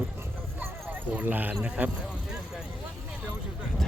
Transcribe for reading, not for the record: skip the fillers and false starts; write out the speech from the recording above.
โบราณนะครับ